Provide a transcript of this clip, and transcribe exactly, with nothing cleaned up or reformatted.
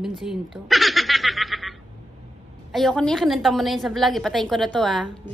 Kumbinsihin to. Ayoko na yan, kinanta mo na yun sa vlog. Ipatayin ko na to ah.